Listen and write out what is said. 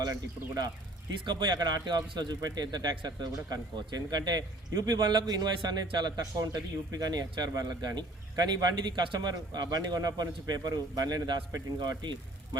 కావాలంటే ఇప్పుడు కూడా తీసుకుపోయి అక్కడ ఆర్టీఓ ఆఫీస్లో చూపెట్టి ఎంత ట్యాక్స్ వస్తుందో కూడా కనుక్కోవచ్చు. ఎందుకంటే యూపీ బండ్లకు ఇన్వాయిస్ అనేది చాలా తక్కువ ఉంటుంది, యూపీ కానీ హెచ్ఆర్ బండ్లకు కానీ. కానీ ఈ బండిది కస్టమర్ ఆ బండి కొన్నప్పటి నుంచి పేపరు బండ్లని దాచిపెట్టింది కాబట్టి.